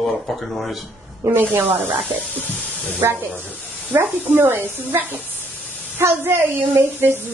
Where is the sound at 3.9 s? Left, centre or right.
Right.